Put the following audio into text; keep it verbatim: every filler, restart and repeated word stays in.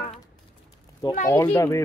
तो all the way.